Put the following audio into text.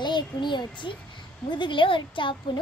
தலையை குனிய வச்சு முதுகுல ஒரு சாப்புன்னு.